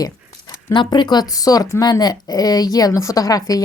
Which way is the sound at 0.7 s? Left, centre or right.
Left.